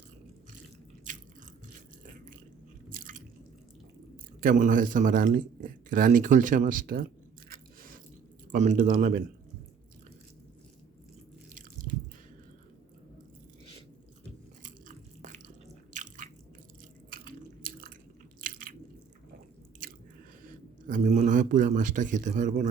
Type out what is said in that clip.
কেমন হয়েছে আমার রানী খলসা মাছটা কমেন্টে জানাবেন। আমি মনে হয় পুরো মাছটা খেতে পারবো না।